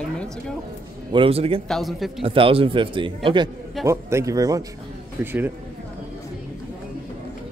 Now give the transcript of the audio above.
10 minutes ago? What was it again? 1,050. 1,050. Okay. Yeah. Well, thank you very much. Appreciate it.